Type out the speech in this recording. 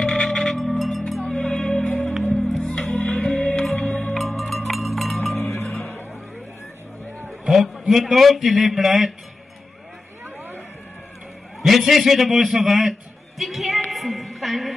Guten Abend, die lieben Leute. Jetzt ist wieder mal soweit. Die Kerzen fangen.